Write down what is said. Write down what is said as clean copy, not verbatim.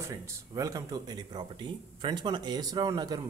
Friends, welcome to Eli property. Friends, మన as Rao Nagar.